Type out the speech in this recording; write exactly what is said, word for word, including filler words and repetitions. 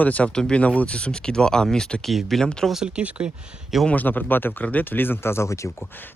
Знаходиться автомобіль на вулиці Сумській, два А, місто Київ, біля метро Васильківської. Його можна придбати в кредит, в лізинг та за готівку.